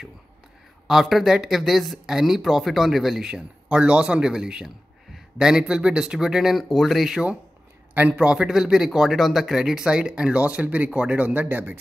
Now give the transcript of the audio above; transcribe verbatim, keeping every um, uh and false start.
After that, if there is any profit on revaluation or loss on revaluation, then it will be distributed in old ratio and profit will be recorded on the credit side and loss will be recorded on the debit.